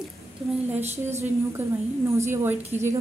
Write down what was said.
तो मैंने lashes renew करवाई, नोज़ी अवॉइड कीजिएगा।